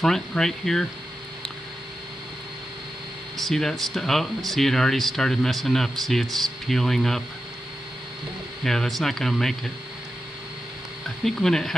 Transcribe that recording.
Front right here. See that? Oh, see, it already started messing up. See, it's peeling up. Yeah, that's not going to make it. I think when it